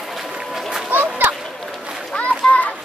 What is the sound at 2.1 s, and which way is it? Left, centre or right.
Children playing, left.